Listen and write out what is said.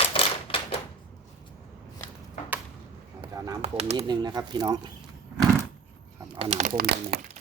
เราจะเอาน้ำพรมนิดนึงนะครับ พี่น้อง ครับเอาน้ำพรมนิดนึง